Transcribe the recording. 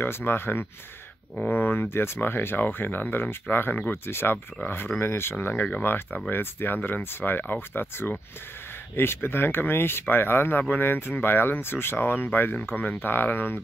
Machen. Und jetzt mache ich auch in anderen Sprachen. Gut, ich habe auf Rumänisch schon lange gemacht, aber jetzt die anderen zwei auch dazu. Ich bedanke mich bei allen Abonnenten, bei allen Zuschauern, bei den Kommentaren und